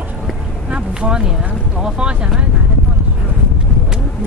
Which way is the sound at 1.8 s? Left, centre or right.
Centre.